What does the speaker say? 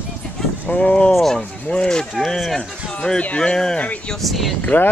Oh, muy bien, muy bien. You'll see it.